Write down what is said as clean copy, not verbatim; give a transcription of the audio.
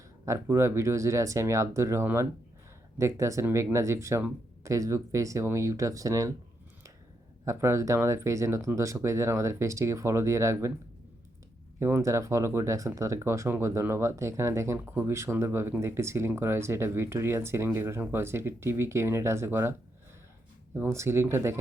আর পুরো ভিডিও জুড়ে আছে আমি আব্দুর রহমান। দেখতে আছেন মেঘনা gypsum Facebook page এবং ইউটিউব চ্যানেল। আপনারা যদি আমাদের পেজে নতুন দর্শক হয়ে যান, আমাদের পেজটিকে ফলো দিয়ে রাখবেন এবং যারা ফলো করে রাখছেন তাদেরকে অসংখ্য ধন্যবাদ। এখানে দেখেন খুবই সুন্দরভাবে কিন্তু একটি সিলিং করা হয়েছে। এটা Victorian ceiling decoration করা হয়েছে। একটি টিভি ক্যাবিনেট আছে করা এবং সিলিংটা দেখেন।